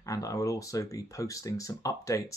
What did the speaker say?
And I will also be posting some updates.